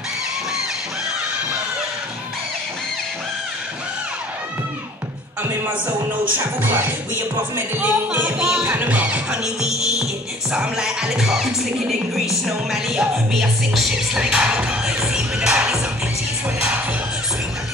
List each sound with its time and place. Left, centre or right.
6.3 s music: right
7.9 s speech: right
8.6 s speech: right; by 9.9 s centre
10.5 s music: centre